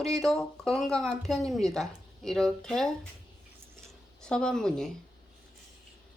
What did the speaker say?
뿌리도 건강한 편입니다. 이렇게 소반무늬.